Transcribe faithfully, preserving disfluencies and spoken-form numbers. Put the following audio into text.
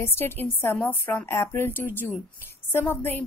Harvested in summer from April to June. Some of the